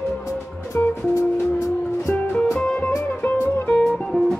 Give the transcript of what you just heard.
(no speech)